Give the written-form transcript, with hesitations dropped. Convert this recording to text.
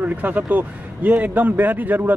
Rickshaw सब, तो ये एकदम बेहद ही ज़रूरत।